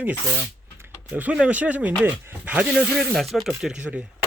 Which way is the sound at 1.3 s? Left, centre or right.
Centre.